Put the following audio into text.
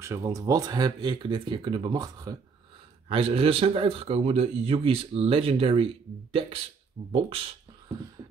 Want wat heb ik dit keer kunnen bemachtigen? Hij is recent uitgekomen, de Yugi's Legendary Decks Box.